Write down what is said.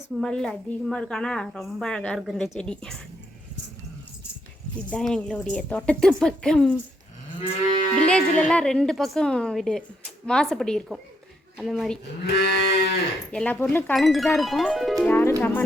Smell அதிகமாக இருக்கும். ஆனால் ரொம்ப அழகாக இருக்கும் இந்த செடி. இதுதான் எங்களுடைய தோட்டத்து பக்கம். வில்லேஜிலலாம் ரெண்டு பக்கம் வீடு வாசப்படி இருக்கும். அந்த மாதிரி எல்லா பொருளும் கலைஞ்சு தான் இருக்கும். யாரும் கமெண்ட்.